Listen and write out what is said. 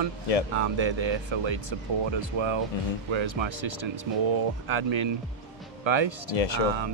Yep. They're there for lead support as well, whereas my assistant's more admin based. Yeah, sure.